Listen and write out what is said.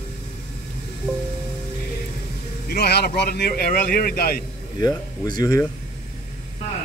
You know, I had a brother near Errol here, he died. Yeah, with you here?